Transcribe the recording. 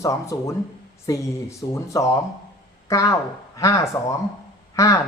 020 402 952 5